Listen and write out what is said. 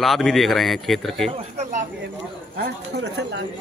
हालात भी देख रहे हैं क्षेत्र के।